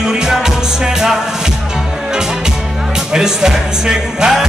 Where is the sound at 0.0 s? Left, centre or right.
Centre.